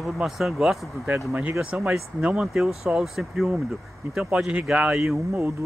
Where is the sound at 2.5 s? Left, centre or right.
Centre.